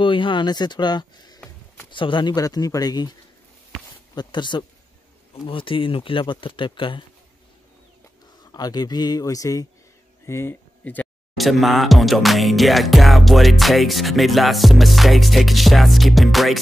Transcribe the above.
तो यहाँ आने से थोड़ा सावधानी बरतनी पड़ेगी। पत्थर सब बहुत ही नुकीला पत्थर टाइप का है, आगे भी वैसे ही है। To my own domain. Yeah, I got what it takes, made lots of mistakes, taking shots, skipping breaks.